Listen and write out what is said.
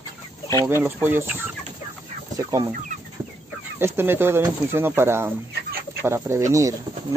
Como ven, los pollos se comen. Este método también funciona para prevenir.